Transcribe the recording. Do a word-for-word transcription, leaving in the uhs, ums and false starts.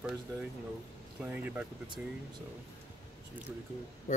First day, you know, playing, get back with the team, so it should be pretty cool.